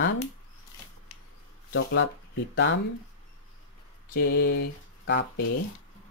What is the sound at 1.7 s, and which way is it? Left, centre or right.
Speech, left.